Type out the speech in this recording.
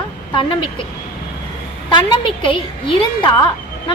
தன்னம்பிக்கை. தன்னம்பிக்கை இருந்தா.